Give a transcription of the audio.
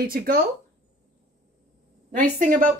To go. Nice thing about